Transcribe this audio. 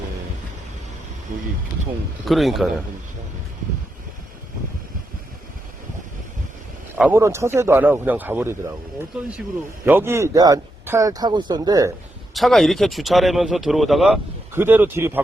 여기 교통 그러니까요. 담당분이시죠? 아무런 처세도 안 하고 그냥 가버리더라고. 어떤 식으로? 여기 내가 차를 타고 있었는데 차가 이렇게 주차를 하면서 들어오다가 그대로 뒤로.